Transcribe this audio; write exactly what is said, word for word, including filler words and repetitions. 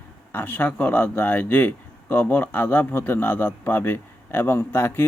আশা করা যায় যে কবর আযাব হতে নাজাত পাবে এবং তাকে।